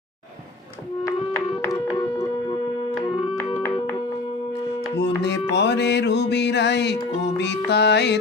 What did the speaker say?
মনে পড়ে রবি রায় কবিতায়।